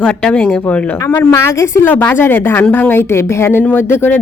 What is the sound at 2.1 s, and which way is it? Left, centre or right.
Speech, left.